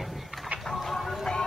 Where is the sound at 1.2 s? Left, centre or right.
Left.